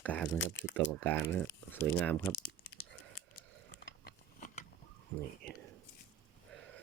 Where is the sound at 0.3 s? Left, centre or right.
Left.